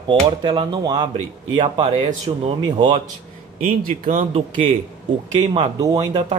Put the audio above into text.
Porta ela não abre e aparece o nome hot, indicando que o queimador ainda está